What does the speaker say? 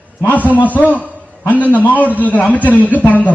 மாசம் மாசம் அந்தந்த மாவட்டத்தில் இருக்கிற அமைச்சர்களுக்கு பணம் தரும்.